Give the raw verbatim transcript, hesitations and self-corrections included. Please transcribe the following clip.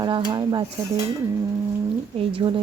হয় বাচ্চাদের এই ঝোলে।